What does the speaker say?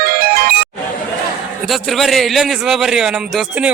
ದೋಸ್ತರು ಬರ್ರಿ, ಇಲ್ಲೊಂದ್ ದಿವಸ ಬರ್ರಿ ನಮ್ಮ ದೋಸ್ತನೇ.